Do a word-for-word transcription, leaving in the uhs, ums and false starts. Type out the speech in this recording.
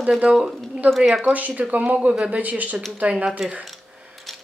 Do dobrej jakości, tylko mogłyby być jeszcze tutaj na tych.